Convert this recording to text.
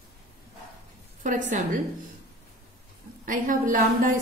For example, I have lambda.